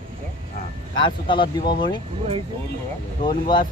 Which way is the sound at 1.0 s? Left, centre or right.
Centre.